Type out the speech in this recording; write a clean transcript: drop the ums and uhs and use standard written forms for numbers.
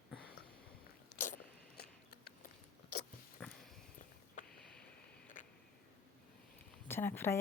ಚೆನ್ನಾಗಿ ಫ್ರೈ.